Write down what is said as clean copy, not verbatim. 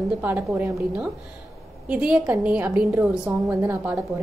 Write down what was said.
வந்து பாட போகிறேன் அப்படின்னா, இதய கண்ணே அப்படின்ற ஒரு சாங் வந்து நான் பாட போகிறேன்.